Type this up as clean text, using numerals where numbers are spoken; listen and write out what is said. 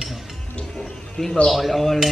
Ini bawa oleh-oleh.